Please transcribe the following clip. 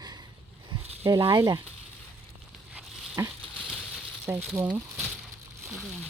ได้หลายแหละ อ่ะ ใส่ถุง